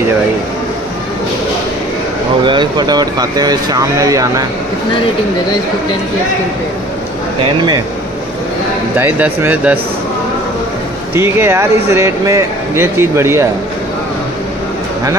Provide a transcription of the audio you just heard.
है भाई। हो गया, फटाफट खाते हैं, शाम में भी आना है। कितना रेटिंग देगा इसको 10 के स्केल पे? 10 में 2.5, 10 में से 10। ठीक है यार, इस रेट में ये चीज़ बढ़िया है, है ना।